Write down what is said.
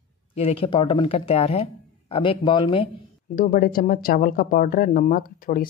ये देखिए पाउडर बनकर तैयार है। अब एक बाउल में 2 बड़े चम्मच चावल का पाउडर, नमक, थोड़ी।